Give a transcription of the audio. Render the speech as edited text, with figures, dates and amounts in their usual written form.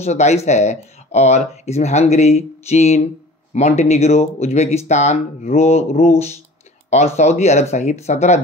है और इसमें हंगरी, चीन, मॉन्टेनिग्रो, उज्बेकिस्तान, रूस और सऊदी अरब सहित 17